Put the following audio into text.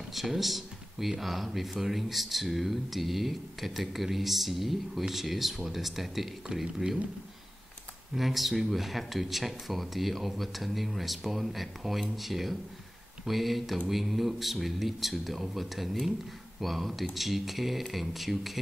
Structures, we are referring to the category C, which is for the static equilibrium. Next, we will have to check for the overturning response at point here, where the wing loops will lead to the overturning, while the GK and QK